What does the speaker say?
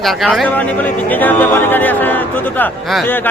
যার কারণে? আসতে পারেনি বলে যে জায়গায় ব্যাপারী গাড়ি আছে 14টা। হ্যাঁ। সে।